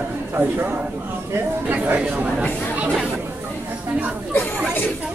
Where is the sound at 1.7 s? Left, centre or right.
Right.